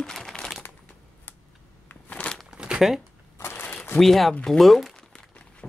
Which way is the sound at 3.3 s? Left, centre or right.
Left.